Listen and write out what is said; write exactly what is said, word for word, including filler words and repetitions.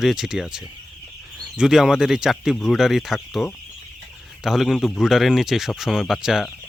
ছিটিয়ে আছে। যদি আমাদের এই চারটি ব্রুডারই থাকতো, তাহলে কিন্তু ব্রুডারের নিচে সবসময় বাচ্চা।